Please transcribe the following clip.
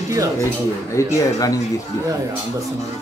8 years. 8 years. 8 years running this business. Yeah, understand.